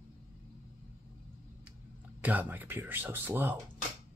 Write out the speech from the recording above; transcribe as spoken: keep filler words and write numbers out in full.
God, my computer's so slow.